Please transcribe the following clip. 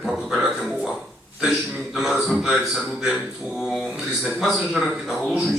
Про Коколяки мова. Те, що до мене звертаються люди у різних месенджерах і наголошують,